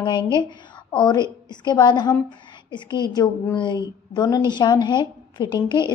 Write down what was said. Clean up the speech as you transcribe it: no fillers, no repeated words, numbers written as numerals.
लगाएंगे। और इसके बाद हम इसकी जो दोनों निशान है फिटिंग के,